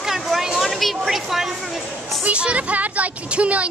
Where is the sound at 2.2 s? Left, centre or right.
Right.